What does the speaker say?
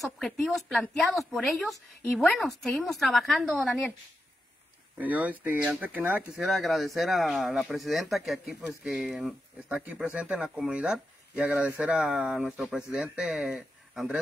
Objetivos planteados por ellos y bueno, seguimos trabajando, Daniel. Yo, antes que nada quisiera agradecer a la presidenta que aquí, pues, que está aquí presente en la comunidad y agradecer a nuestro presidente Andrés.